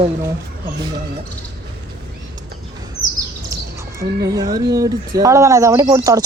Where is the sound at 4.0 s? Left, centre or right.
Centre.